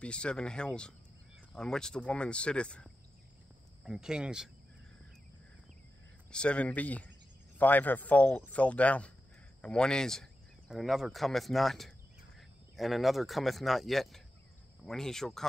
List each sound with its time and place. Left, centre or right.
0.0 s speech: centre
6.3 s speech: centre